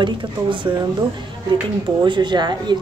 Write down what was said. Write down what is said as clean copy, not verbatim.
Que eu tô usando, ele tem bojo já e ele